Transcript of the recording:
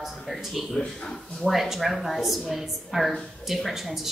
2013. What drove us was our different transition.